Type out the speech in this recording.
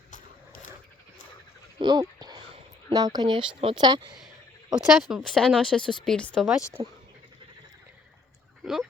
Ну, да, звісно. Оце все наше суспільство, бачите? Ну.